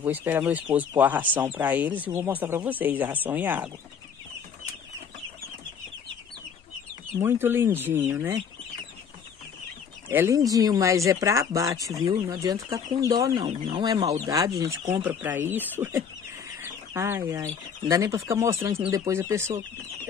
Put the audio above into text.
Vou esperar meu esposo pôr a ração para eles e vou mostrar para vocês a ração e a água. Muito lindinho, né? É lindinho, mas é para abate, viu? Não adianta ficar com dó, não. Não é maldade, a gente compra para isso. Ai, ai. Não dá nem para ficar mostrando, senão depois a pessoa.